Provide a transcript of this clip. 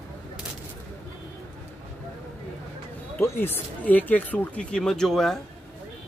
तो इस एक एक सूट की कीमत जो है।